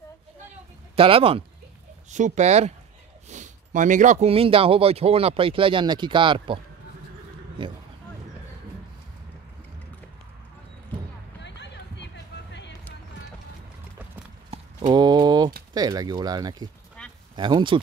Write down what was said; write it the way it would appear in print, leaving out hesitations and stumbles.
Tele van? Szuper! Majd még rakunk mindenhova, hogy holnapra itt legyen neki kárpa. Jó. Ó, tényleg jól áll neki. Ne huncut.